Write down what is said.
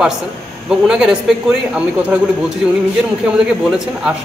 Person এবং ওনাকে respect করেই আমি কথাগুলি বলছি যে উনি নিজের মুখে আমাদেরকে বলেছেন।